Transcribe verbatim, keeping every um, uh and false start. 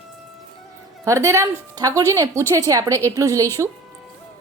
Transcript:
હરદેરામ ઠાકોરજીને પૂછે છે, આપણે એટલું જ લઈશું.